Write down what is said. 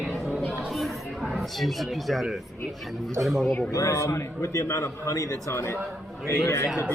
치즈 피자를 한 입에 먹어보겠습니다. With the amount of honey that's on it. Yeah, it could be.